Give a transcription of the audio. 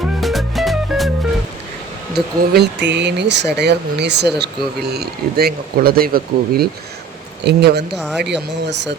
இந்த கோவில் தேனி சடையார் முனீஸ்வரர் கோவில். இதுதான் எங்கள் குலதெய்வ கோவில். இங்கே வந்து ஆடி அமாவாசை.